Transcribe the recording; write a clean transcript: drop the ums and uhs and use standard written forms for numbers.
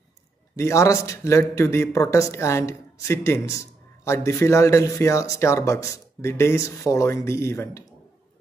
The arrest led to the protest and sit-ins at the Philadelphia Starbucks the days following the event.